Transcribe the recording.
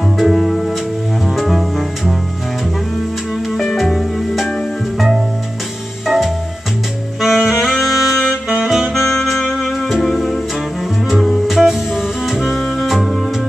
(no speech)